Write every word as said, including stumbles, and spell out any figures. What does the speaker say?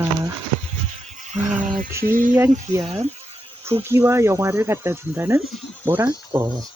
와, 귀한 귀한 부귀와 영화를 갖다 준다는 모란꽃.